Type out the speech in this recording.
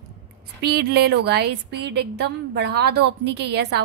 Speed ले लो guys, speed एकदम बढ़ा दो अपनी के यस।